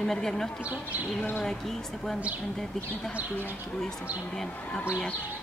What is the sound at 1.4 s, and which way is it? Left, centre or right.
Speech, centre.